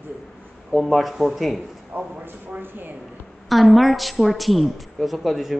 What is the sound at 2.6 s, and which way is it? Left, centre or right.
Speech, right.